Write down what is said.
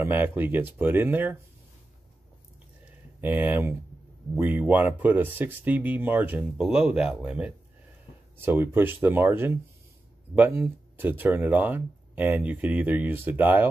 Automatically gets put in there. And we want to put a 6 dB margin below that limit. So we push the margin button to turn it on, and you could either use the dial.